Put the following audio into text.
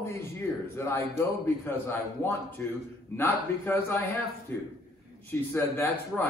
These years that I go because I want to, not because I have to. She said, that's right.